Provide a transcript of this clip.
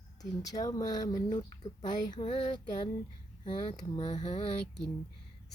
ตื่นเช้ามามนุษย์ก็ไปหากัน หาทำมาหากิน